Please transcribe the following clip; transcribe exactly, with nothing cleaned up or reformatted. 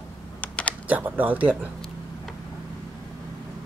ចាប់អត់ដល់ទៀត។